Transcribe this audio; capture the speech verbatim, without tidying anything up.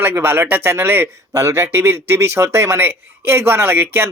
লাগবে ভালো একটা চ্যানেলে, ভালো একটা টিভি টিভি শোতে, মানে এই গানা লাগে কেন?